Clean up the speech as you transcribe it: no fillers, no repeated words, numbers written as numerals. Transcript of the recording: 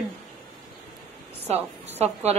Soft, soft color.